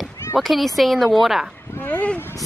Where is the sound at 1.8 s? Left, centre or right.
Centre.